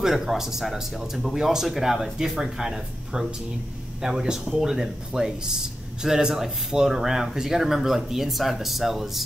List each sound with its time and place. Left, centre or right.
0.0 s speech: centre